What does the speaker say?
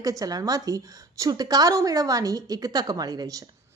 ચલણમાંથી છુટકારો મેળવવાની એક તક મળી રહી છે.